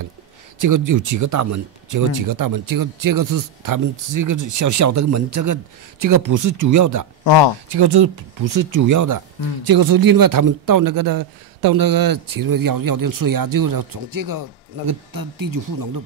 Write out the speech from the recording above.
这个有几个大门，这个几个大门，这个是他们这个小小的门，这个不是主要的，这个是不是主要的？这个是另外他们到那个的，到那个其实要点水啊，就是从这个那个到地主富农的。